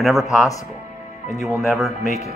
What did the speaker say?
Never possible, and you will never make it.